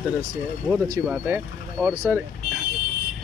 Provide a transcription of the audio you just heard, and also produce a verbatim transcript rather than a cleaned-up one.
तरह से है, बहुत अच्छी बात है। और सर।